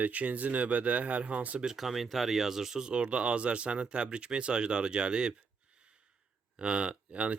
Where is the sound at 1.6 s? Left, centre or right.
Centre.